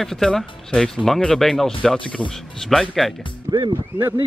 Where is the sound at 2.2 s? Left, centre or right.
Left.